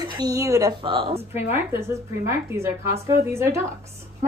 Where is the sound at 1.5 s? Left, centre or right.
Centre.